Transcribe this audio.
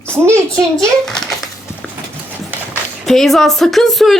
Şimdi üçüncü. Feyza sakın söyle.